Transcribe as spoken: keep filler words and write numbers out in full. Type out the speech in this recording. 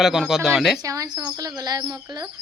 కొనుక్కొద్దామండి. చామంతి మొక్కలు, గులాబీ మొక్కలు.